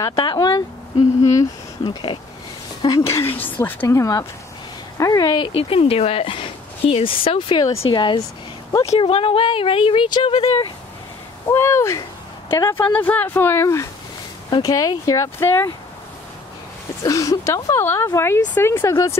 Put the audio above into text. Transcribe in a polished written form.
Got that one? Mm-hmm. Okay. I'm kind of just lifting him up. All right, you can do it. He is so fearless, you guys. Look, you're one away. Ready? Reach over there. Whoa. Get up on the platform. Okay, you're up there. Don't fall off. Why are you sitting so close to